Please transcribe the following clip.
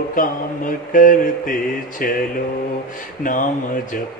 काम करते चलो, नाम जप।